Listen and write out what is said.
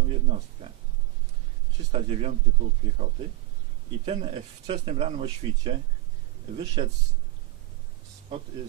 Jednostkę. 309 Pułk Piechoty. I ten wczesnym rano o świcie wyszedł.